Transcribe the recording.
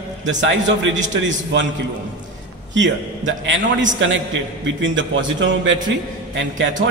The size of resistor is 1 kilo ohm. Here the anode is connected between the positive battery and cathode.